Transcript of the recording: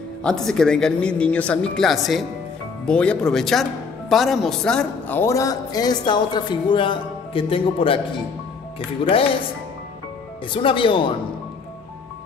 Antes de que vengan mis niños a mi clase, voy a aprovechar para mostrar ahora esta otra figura que tengo por aquí. ¿Qué figura es? Es un avión.